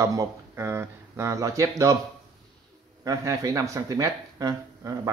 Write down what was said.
Một loa chép đôm 2,5 cm.